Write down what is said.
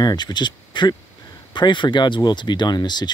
Marriage, but just pray for God's will to be done in this situation.